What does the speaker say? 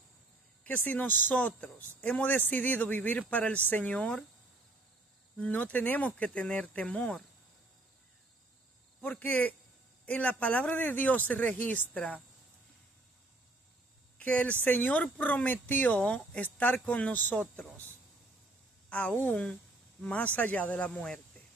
Que si nosotros hemos decidido vivir para el Señor, no tenemos que tener temor. Porque en la palabra de Dios se registra que el Señor prometió estar con nosotros aún más allá de la muerte.